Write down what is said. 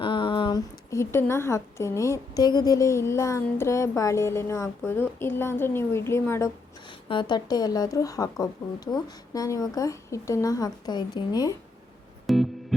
ಹಿಟ್ಟನ್ನು ಹಾಕ್ತೀನಿ. ತೇಗದ ಎಲೆ ಇಲ್ಲ ಅಂದರೆ ಬಾಳೆ ಎಲೆನೂ ಹಾಕ್ಬೋದು, ಇಲ್ಲ ಅಂದರೆ ನೀವು ಇಡ್ಲಿ ಮಾಡೋ ತಟ್ಟೆಯಲ್ಲಾದರೂ ಹಾಕೋಬೋದು. ನಾನಿವಾಗ ಹಿಟ್ಟನ್ನು ಹಾಕ್ತಾಯಿದ್ದೀನಿ.